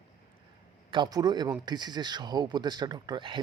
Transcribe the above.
কাপুরো এবং থিসিসের সহ উপদেষ্টা ডক্টর।